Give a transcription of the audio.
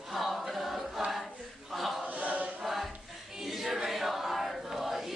跑得快，跑得快，一只没有耳朵。